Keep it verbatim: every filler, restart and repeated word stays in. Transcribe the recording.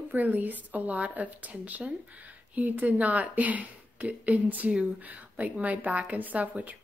Released a lot of tension. He did not get into like my back and stuff, which